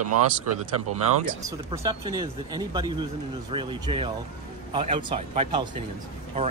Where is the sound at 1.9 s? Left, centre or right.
Centre.